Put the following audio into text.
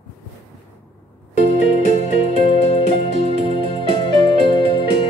(no speech)